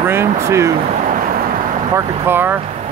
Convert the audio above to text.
Room to park a car.